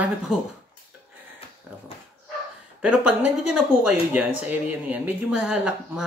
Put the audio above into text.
Marami po. Pero pag nandiyan na po kayo dyan sa area na yan, medyo.